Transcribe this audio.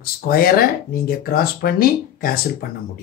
ஸ்கொயரை நீங்கள் கிராஸ் பண்ணி கேசில் பண்ண முடியும்.